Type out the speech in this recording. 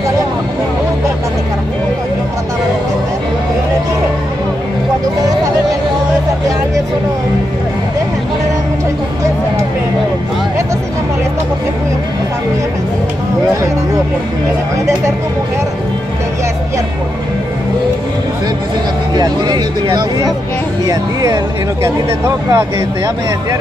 Salíamos a comer juntos, a platicar juntos, yo trataba de entenderlo. Como yo les dije, cuando ustedes saben el modo de ser de alguien, solo dejen, no le den mucha importancia, pero esto sí me molestó porque es muy, o sea, muy ofensivo, ¿no? Muy ofensivo porque después de ser tu mujer, te di estiércol. Dicen aquí que y a ti, en lo que a ti te toca que te llamen estiércol.